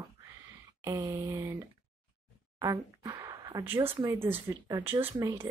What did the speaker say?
And I just made this video. I just made